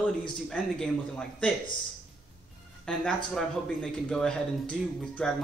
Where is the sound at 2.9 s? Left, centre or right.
Centre.